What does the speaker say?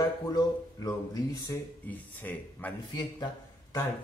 Oráculo lo dice y se manifiesta tal.